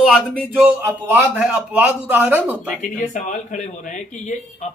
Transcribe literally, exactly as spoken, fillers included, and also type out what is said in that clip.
आदमी जो अपवाद है, अपवाद उदाहरण होता है। लेकिन ये सवाल खड़े हो रहे हैं कि ये।